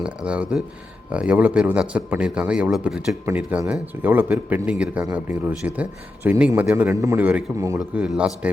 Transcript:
அதாவது எவ்வளோ பேர் வந்து அக்செப்ட் பண்ணியிருக்காங்க, எவ்வளோ பேர் ரிஜெக்ட் பண்ணியிருக்காங்க, ஸோ எவ்வளோ பேர் பெண்டிங் இருக்காங்க அப்படிங்கிற ஒரு விஷயத்தை. ஸோ இன்றைக்கி மத்தியானம் 2 மணி வரைக்கும் உங்களுக்கு லாஸ்ட் டைம்.